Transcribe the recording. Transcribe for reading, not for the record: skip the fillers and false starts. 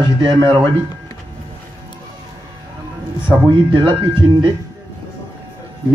AJDMR waɗi sabu yidde laɓɓitinde.